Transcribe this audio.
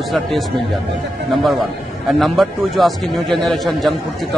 दूसरा टेस्ट मिल जाता है, number 1। And number 2, जो आज की new generation junk food की।